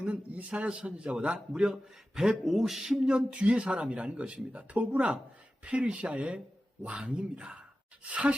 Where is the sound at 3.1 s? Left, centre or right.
Right.